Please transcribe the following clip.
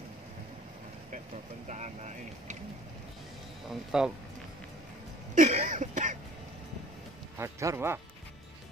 Kayak boten tak anake. Mantap. Hajar, wah.